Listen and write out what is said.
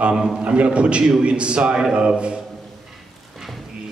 I'm going to put you inside of the